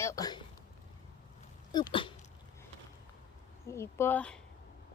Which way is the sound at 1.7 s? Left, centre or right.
Centre.